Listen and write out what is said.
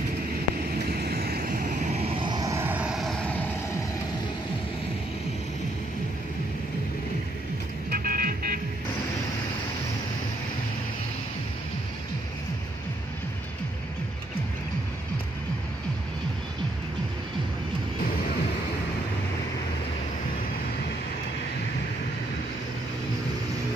(no speech)